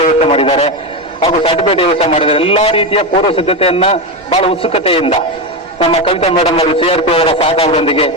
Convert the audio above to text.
ವ್ಯವಸ್ಥೆ ಮಾಡಿದ್ದಾರೆ ಹಾಗೂ ಸರ್ಟಿಫಿಕೇಟ್ ವ್ಯವಸ್ಥೆ ಮಾಡಿದ್ದಾರೆ. ಎಲ್ಲಾ ರೀತಿಯ ಪೂರ್ವ ಸಿದ್ಧತೆಯನ್ನ ಬಹಳ ಉತ್ಸುಕತೆಯಿಂದ ನಮ್ಮ ಕವಿತಾ ಮೇಡಮ್ ಅವರು, CRP ಅವರ ಸಹಕಾರದೊಂದಿಗೆ.